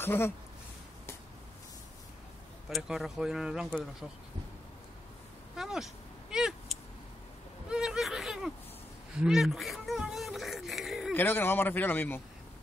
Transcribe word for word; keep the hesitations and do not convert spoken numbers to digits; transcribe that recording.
Parezco Rajoy en el blanco de los ojos. ¡Vamos! Creo que nos vamos a referir a lo mismo.